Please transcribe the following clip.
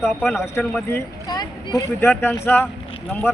आपण हॉस्टेलमध्ये खूप विद्यार्थ्यांचा नंबर.